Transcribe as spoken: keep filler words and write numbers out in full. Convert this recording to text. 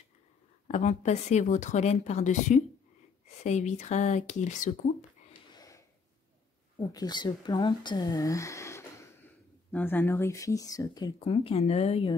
avant de passer votre laine par-dessus. Ça évitera qu'il se coupe ou qu'il se plante euh, dans un orifice quelconque, un œil.